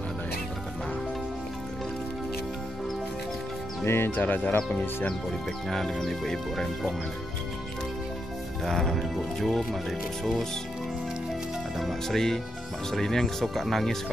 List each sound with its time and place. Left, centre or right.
3.8 s speech: left
4.2 s speech: left
5.7 s speech: centre
8.6 s speech: centre
11.8 s speech: centre